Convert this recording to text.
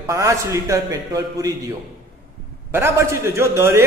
5 litre petrol પૂરી દો, બરાબર છે? તો જો દરેક